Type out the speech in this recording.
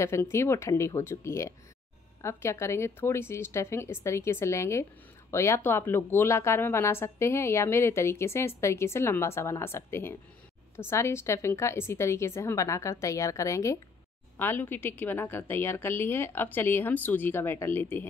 Stuffing थी वो ठंडी हो चुकी है। अब क्या करेंगे, थोड़ी सी स्टफिंग इस तरीके से लेंगे और या तो आप लोग गोल आकार में बना सकते हैं या मेरे तरीके से इस तरीके से लंबा सा बना सकते हैं। तो सारी स्टफिंग का इसी तरीके से हम बनाकर तैयार करेंगे। आलू की टिक्की बनाकर तैयार कर ली है। अब चलिए हम सूजी का बैटर लेते हैं।